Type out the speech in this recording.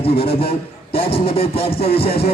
गरज आहे. टॅक्समध्ये टॅक्सचा विषय असो.